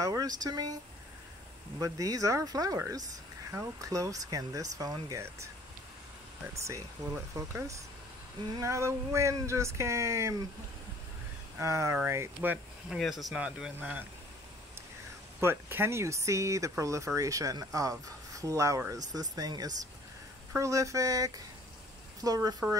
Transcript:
Flowers to me, but these are flowers. How close can this phone get? Let's see, will it focus? Now the wind just came. All right, but I guess it's not doing that. But can you see the proliferation of flowers? This thing is prolific, floriferous.